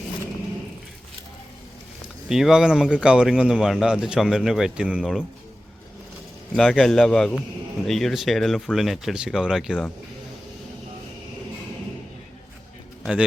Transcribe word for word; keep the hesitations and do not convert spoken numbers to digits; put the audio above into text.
ഈ ഭാഗം നമുക്ക് കവറിങ് ഒന്നും വേണ്ട, അത് ചുമരിന് പറ്റി നിന്നോളും. ബാക്കി എല്ലാ ഭാഗവും ഈ ഒരു സൈഡെല്ലാം ഫുള്ള് നെറ്റടിച്ച് കവറാക്കിയതാണ്. അത്.